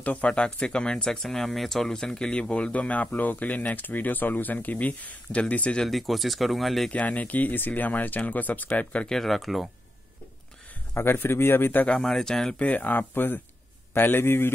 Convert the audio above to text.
तो फटाक से कमेंट सेक्शन में हमें सॉल्यूशन के लिए बोल दो। मैं आप लोगों के लिए next video solution की भी जल्दी से जल्दी कोशिश करूंगा लेके आने की, इसीलिए हमारे चैनल को सब्सक्राइब करके रख लो। अगर फिर भी अभी तक हमारे चैनल पे आप पहले भी वीडियो।